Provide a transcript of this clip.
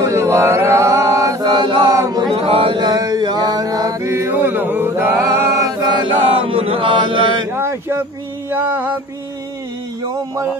الورى سلام علیک، یا نبی الہدیٰ سلام علیک۔ یا شفیع یا حبیب یوم۔